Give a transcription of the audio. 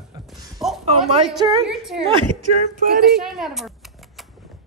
Oh, my turn? Your turn. My turn, buddy. Get the shine out of her.